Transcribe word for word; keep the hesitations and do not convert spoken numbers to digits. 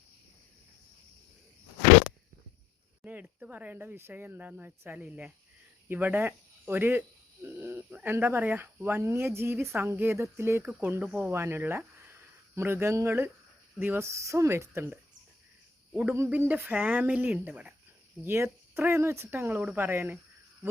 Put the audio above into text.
പിന്നെ എടുത്തു പറയേണ്ട വിഷയം എന്താണെന്ന് വെച്ചാലില്ലേ, ഇവിടെ ഒരു എന്താ പറയുക, വന്യജീവി സങ്കേതത്തിലേക്ക് കൊണ്ടുപോകാനുള്ള മൃഗങ്ങൾ ദിവസവും വരുത്തുന്നുണ്ട്. ഉടുമ്പിന്റെ ഫാമിലി ഉണ്ട് ഇവിടെ. എത്രയെന്ന് വെച്ചിട്ട് ഞങ്ങളോട് പറയാൻ.